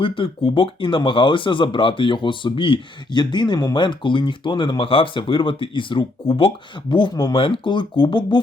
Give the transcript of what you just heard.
Той кубок і намагалися забрати його собі. Єдиний момент, коли ніхто не намагався вирвати із рук кубок, був момент, коли кубок був.